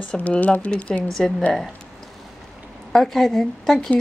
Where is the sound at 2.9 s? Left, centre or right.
Centre.